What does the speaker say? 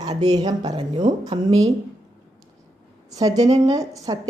അദ്ദേഹം പറഞ്ഞു, അമ്മേ, സജ്ജനങ്ങൾ.